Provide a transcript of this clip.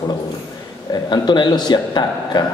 Capolavoro. Antonello si attacca